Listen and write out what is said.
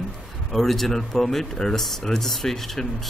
Original permit, registration.